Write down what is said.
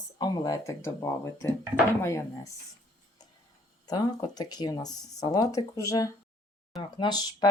Омлетик додати і майонез. Так, от такий у нас салатик уже. Так, наш